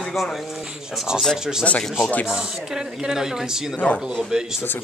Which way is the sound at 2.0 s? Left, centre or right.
Left.